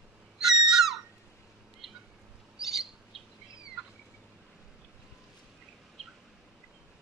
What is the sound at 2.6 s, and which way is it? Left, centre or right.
Bird, centre.